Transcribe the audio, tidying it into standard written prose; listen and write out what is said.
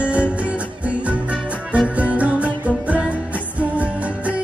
Porque no me comprendes.